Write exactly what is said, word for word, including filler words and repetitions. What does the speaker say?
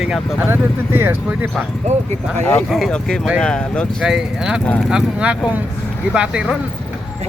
Nga to. Another twenty years, pwede pa. Okay pa kayo. Okay, okay mga lods. Kay ang akong, akong, ang akong gibati ron.